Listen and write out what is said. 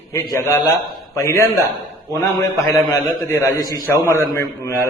हे जगाला पहिल्यांदा कोणामुळे पाहायला मिळालं, तर ते राजर्षी शाहू महाराजांमुळे मिळालं.